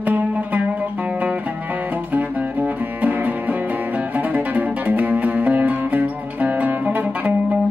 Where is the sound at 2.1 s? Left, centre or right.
Right.